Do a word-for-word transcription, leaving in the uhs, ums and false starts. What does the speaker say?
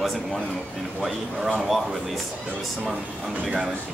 Wasn't one in, in Hawaii, or on Oahu at least. There was some on, on the Big Island.